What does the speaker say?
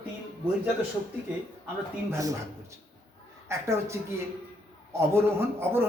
বহির্জাত শক্তিকে আমরা তিন ভাগে ভাগ করছি। একটা হচ্ছে কি অবরোহণ।